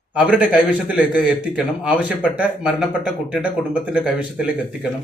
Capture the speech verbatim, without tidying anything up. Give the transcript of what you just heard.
അവരുടെ കൈവശത്തിലേക്ക് എത്തിക്കണം. ആവശ്യപ്പെട്ട മരണപ്പെട്ട കുട്ടിയുടെ കുടുംബത്തിന്റെ കൈവശത്തിലേക്ക് എത്തിക്കണം.